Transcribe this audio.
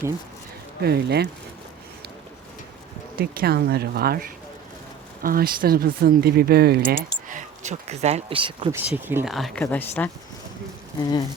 Böyle dükkanları var. Ağaçlarımızın dibi böyle. Çok güzel, ışıklı bir şekilde arkadaşlar.